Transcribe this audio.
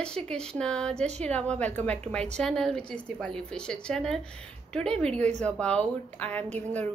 Shri Krishna, Jai Shri Rama. Welcome back to my channel, which is Deepali Official Channel. Today video is about I am giving a